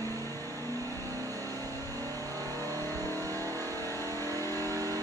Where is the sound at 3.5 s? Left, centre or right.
Right.